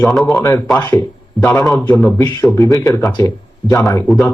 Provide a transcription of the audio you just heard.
জনগণের পাশে দাঁড়ানোর জন্য বিশ্ব বিবেকের কাছে জানাই উদাত্ত।